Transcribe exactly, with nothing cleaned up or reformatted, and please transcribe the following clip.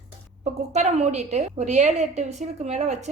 இப்போ குக்கரை மூடிட்டு ஒரு ஏழு எட்டு விசிலுக்கு மேலே வச்சு.